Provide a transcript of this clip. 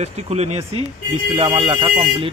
পেজটি খুলে নিয়েছি, ডিসপ্লে আমার লেখা কমপ্লিট।